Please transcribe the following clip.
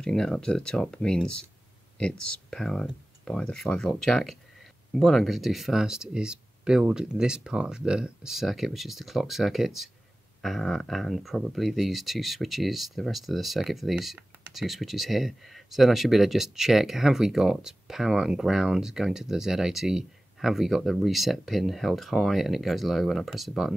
Putting that up to the top means it's powered by the 5-volt jack. What I'm going to do first is build this part of the circuit, which is the clock circuit, and probably these two switches, the rest of the circuit for these two switches here. So then I should be able to just check, have we got power and ground going to the Z80? Have we got the reset pin held high and it goes low when I press the button?